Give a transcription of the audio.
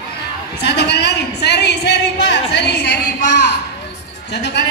Satu kali lagi, seri, seri Pak, seri. Seri Pak. Satu kali.